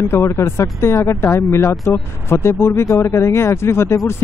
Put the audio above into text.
Cover कर सकते हैं अगर टाइम मिला तो। फतेहपुर भी कवर करेंगे। एक्चुअली फतेहपुर।